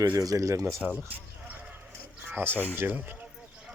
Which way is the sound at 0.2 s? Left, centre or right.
Right.